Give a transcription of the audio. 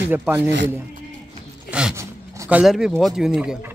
चीज़ है पालने के लिए। कलर भी बहुत यूनिक है।